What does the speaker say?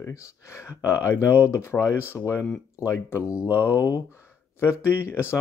I know the price went like below 50 at some